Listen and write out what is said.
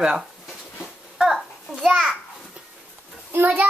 Wel. Oh, ja. Maar